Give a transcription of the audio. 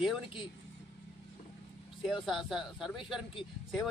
దేవునికి సేవ, సర్వేశ్వరునికి సేవ.